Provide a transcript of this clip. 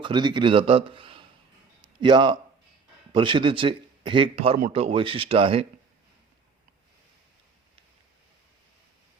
खरेदी केली जातात. या परिषदेचे हे एक फार मोठं वैशिष्ट्य आहे.